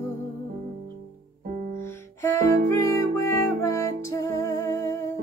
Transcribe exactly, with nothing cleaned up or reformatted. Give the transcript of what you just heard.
Everywhere I turn.